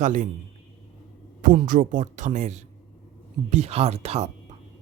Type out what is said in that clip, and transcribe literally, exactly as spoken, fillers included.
কালীন পুণ্ড্রবর্ধনের বিহার ধাপ।